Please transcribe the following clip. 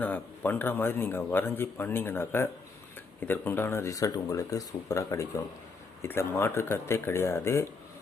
நான் பண்ணுற மாதிரி நீங்கள் வரைஞ்சி பண்ணிங்கனாக்கா இதற்குண்டான ரிசல்ட் உங்களுக்கு சூப்பராக கிடைக்கும். இதில் மாற்று கருத்தே கிடையாது.